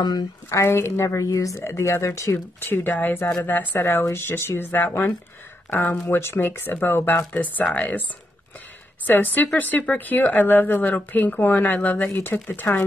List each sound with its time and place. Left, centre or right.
0.5 s a woman's voice: left
1.6 s speech: left
6.0 s speech: left
7.6 s speech: centre
9.0 s speech: left